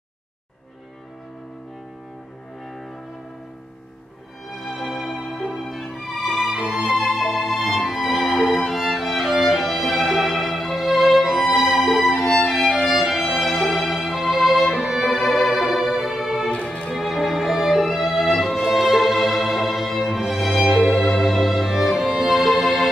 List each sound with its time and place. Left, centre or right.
4.5 s music: centre
12.9 s violin: centre
15.0 s music: centre
16.4 s music: left
16.9 s music: centre